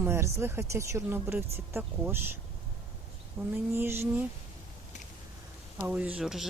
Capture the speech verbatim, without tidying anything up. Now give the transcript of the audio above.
Мерзли, хоча чорнобривці також вони ніжні. А ось жоржини.